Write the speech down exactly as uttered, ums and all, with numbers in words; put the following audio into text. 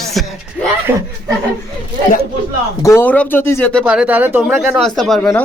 গৌরব যদি যেতে পারে তাহলে তোমরা কেন আসতে পারবে না?